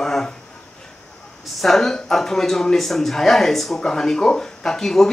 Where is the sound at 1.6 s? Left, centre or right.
Centre.